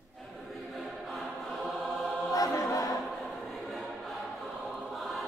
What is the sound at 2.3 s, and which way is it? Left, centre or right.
Choir, left.